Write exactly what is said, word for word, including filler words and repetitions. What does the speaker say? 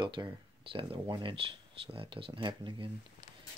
Filter instead of the one inch, so that doesn't happen again.